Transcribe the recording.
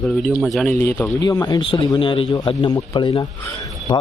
વિડીયોમાં જાણી લઈએ, તો વિડીયોમાં એન્ડ સુધી બન્યા રહેજો. આજના મગફળીના ભાવ.